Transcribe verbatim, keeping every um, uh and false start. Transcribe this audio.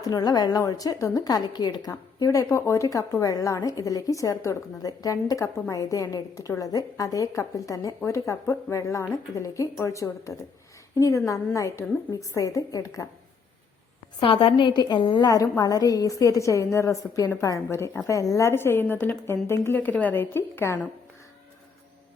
അതിനുള്ള വെള്ളം ഒഴിച്ച് ഇതൊന്ന് കലക്കിയെടുക്കാം. ഇവിടെ ഇപ്പോൾ ഒരു കപ്പ് വെള്ളമാണ് ഇതിലേക്ക് ചേർത്ത് കൊടുക്കുന്നത്. രണ്ട് കപ്പ് മൈദയാണ് എടുത്തിട്ടുള്ളത്. അതേ കപ്പിൽ തന്നെ ഒരു കപ്പ് വെള്ളമാണ് ഇതിലേക്ക് ഒഴിച്ചു കൊടുത്തത്. ഇനി ഇത് നന്നായിട്ടൊന്ന് മിക്സ് ചെയ്ത് എടുക്കാം. സാധാരണയായിട്ട് എല്ലാവരും വളരെ ഈസി ആയിട്ട് ചെയ്യുന്ന ഒരു റെസിപ്പിയാണ് പഴംപൊരി. അപ്പോൾ എല്ലാവരും ചെയ്യുന്നതിലും എന്തെങ്കിലുമൊക്കെ ഒരു വെറൈറ്റി കാണും.